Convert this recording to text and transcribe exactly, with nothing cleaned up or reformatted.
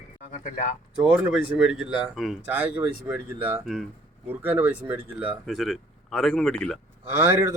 വാങ്ങത്തില്ല. ചോറിന് പൈസ മേടിക്കില്ല, ഉം. ചായക്ക് പൈസ മേടിക്കില്ല, ഉം. മുറുക്കാന്റെ പൈസ മേടിക്കില്ല. അത് ശരി, ആരൊന്നും മേടിക്കില്ല. ആരുടെ.